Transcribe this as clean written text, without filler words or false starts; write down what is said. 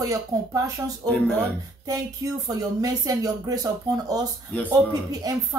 For your compassions, oh Amen. God. Thank you for your mercy and your grace upon us. Yes, OPPM.